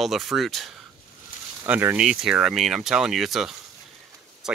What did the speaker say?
All the fruit underneath here. I mean, I'm telling you, it's like